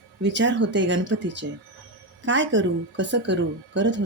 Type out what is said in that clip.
विचार होते गणपतीचे. काय करू, कसं करू करत.